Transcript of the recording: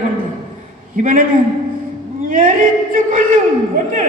കൊണ്ട് ഇവനെ ഞാൻ ഞെരിച്ചു കൊല്ലും. കൊല്ല്.